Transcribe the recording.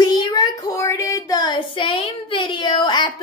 We recorded the same video at